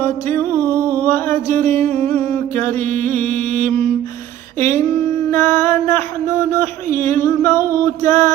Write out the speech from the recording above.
وأجر كريم. إنا نحن نحيي الموتى.